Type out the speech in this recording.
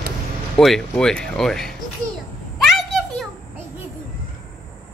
ओए ओए ओए।